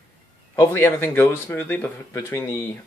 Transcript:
Hopefully everything goes smoothly between the